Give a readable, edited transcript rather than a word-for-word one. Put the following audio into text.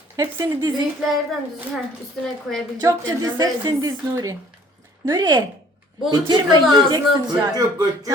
Hepsini dizin. Büyüklerden düz, üstüne koyabileceklerimden Çokça diz, hepsini diz Nuri. Nuri. Bitirme, yiyeceksin zaten. Küçük küçük.